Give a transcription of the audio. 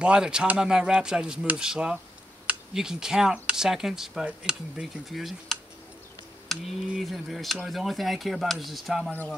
Bother timing my reps, I just move slow. You can count seconds, but it can be confusing. Easy and very slow. The only thing I care about is this time under load.